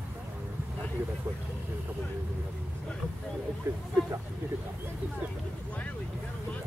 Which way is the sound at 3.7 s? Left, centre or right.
Right.